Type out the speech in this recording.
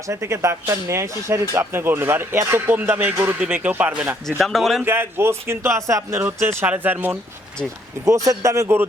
বাসায় থেকে ডাক্তার নিয়ে এসে সারি আপনি গরু নেবে। আর এত কম দামে এই গরু দিবে কেউ পারবে না। জি, দামটা বলেন। গরুর গায়ে গোস কিন্তু আছে আপনার হচ্ছে 4.5 মণ। জি। গোসের দামে গরু।